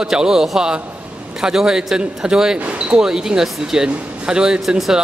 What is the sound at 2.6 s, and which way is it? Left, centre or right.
Basketball bounce, right.